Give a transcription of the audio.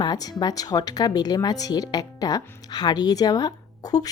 মাছ বা ছটকা বেলে মাছের একটা হারিয়ে যাওয়া খুব।